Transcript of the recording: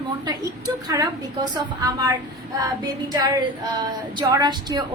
মনটা একটু খারাপ because of আমার বেবিটার জ্বর আসছে।